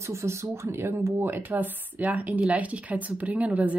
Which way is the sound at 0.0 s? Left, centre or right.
Right.